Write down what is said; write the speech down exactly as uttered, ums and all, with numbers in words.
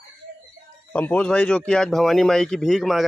पंपोज भाई जो कि आज भवानी माई की भीख मांग।